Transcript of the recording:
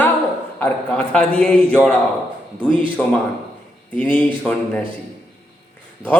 আর কাঁথা দিয়েই জড়াও, দুই সমান, তিনিই সন্ন্যাসী।